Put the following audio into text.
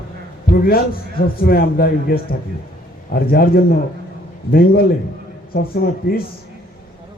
Programme সবসময় আমরা engage থাকি। আর যার জন্য বেঙ্গলে সবসময় পিস।